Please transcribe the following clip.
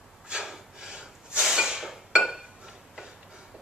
(no speech)